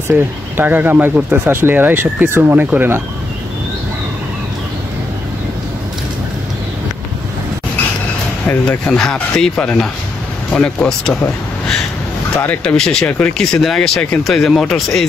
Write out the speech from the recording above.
টাকা কামাই করতেছে, আসলে এরাই সব কিছু মনে করে না। এই দেখেন হাঁটতেই পারে না, অনেক কষ্ট হয়। তো আরেকটা বিষয় শেয়ার করি, কিছুদিন আগে সে কিন্তু এই যে মোটর, এই